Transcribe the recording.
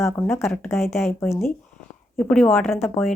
కాకుండా కరెక్ట్గా అయితే అయిపోయింది. ఇప్పుడు ఈ వాటర్ అంతా పోయే.